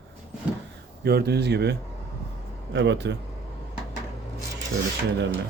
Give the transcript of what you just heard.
Gördüğünüz gibi ebatı şöyle şeylerle.